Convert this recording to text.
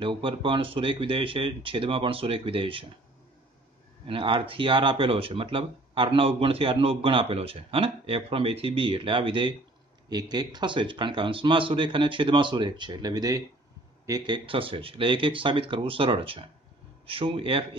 એટલે ઉપર પણ સુરેખ વિધેય છે, છેદમાં પણ સુરેખ વિધેય છે અને આરથી આર આપેલો છે, મતલબ આરના ઉપગણથી આરનો ઉપગણ આપેલો છે, હા ને? એફ ફ્રોમ એથી બી, એટલે આ વિધેય એક એક થશે જ, કારણ કે અંશમાં સુરેખ અને છેદમાં સુરેખ છે, એટલે વિધેય એક એક થશે જ. એટલે એક એક સાબિત કરવું સરળ છે. શું એફ?